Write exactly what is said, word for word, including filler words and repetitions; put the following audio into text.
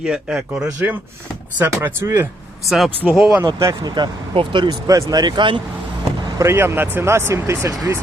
Є екорежим, все працює, все обслуговано, техніка, повторюсь, без нарікань. Приємна ціна сім тисяч двісті.